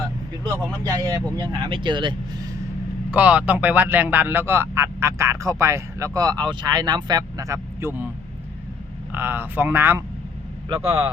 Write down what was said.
จุดรั่วของน้ำยาแอร์ผมยังหาไม่เจอเลย ก็ต้องไปวัดแรงดันแล้วก็อัดอากาศเข้าไป แล้วก็เอาใช้น้ำแฟบนะครับ จุ่ม ฟองน้ำ แล้วก็